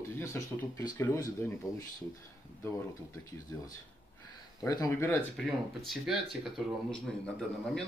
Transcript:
Единственное, что тут при сколиозе, да, не получится вот довороты вот такие сделать. Поэтому выбирайте приемы под себя, те, которые вам нужны на данный момент.